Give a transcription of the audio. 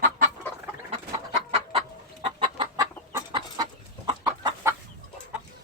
(no speech)